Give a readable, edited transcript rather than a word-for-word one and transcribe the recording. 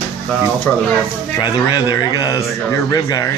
I'll try the rib. Try the rib. There he goes. You're a rib guy, aren't